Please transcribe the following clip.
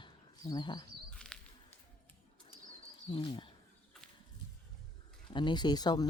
เห็นไหมคะ นี่ อันนี้สีส้ม